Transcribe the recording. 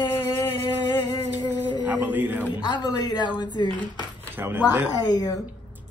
I believe that one. I believe that one too. Why?